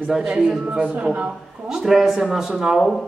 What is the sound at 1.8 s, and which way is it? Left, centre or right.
Speech, centre.